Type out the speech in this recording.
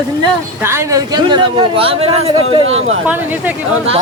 পানি নিচে কি?